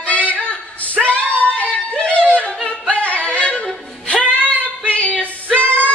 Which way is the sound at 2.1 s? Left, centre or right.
Left.